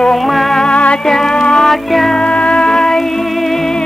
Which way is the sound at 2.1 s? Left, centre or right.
Left.